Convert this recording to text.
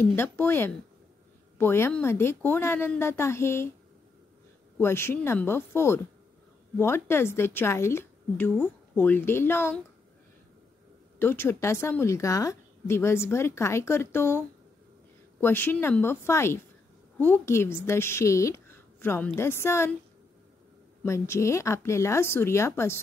In the poem? पोयममध्ये कोण आनंदात आहे? Question number 4. What does the child do whole day long? तो छोटासा मुलगा दिवसभर काय करतो? Question number 5. Who gives the shade from the sun? म्हणजे आपल्याला सूर्यापासून.